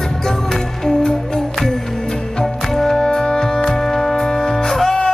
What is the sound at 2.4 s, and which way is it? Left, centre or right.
Music, centre.